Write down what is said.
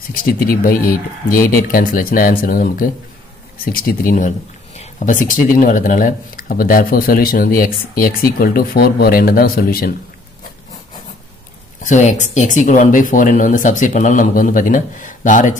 63 by 8. இந்த 8 8 cancel ஆச்சுன்னா answer வந்து நமக்கு 63ன்னு வருது. அப்போ 63ன்னு வரதுனால அப்போ தேர்ஃபோர் சொல்யூஷன் வந்து x equal to 4 power n தான் solution. So x equal 1 by 4 n வந்து சப்ஸ்டிட் பண்ணாலும் நமக்கு வந்து பார்த்தீங்கன்னா இந்த ஆர்ஹெச்எஸ்.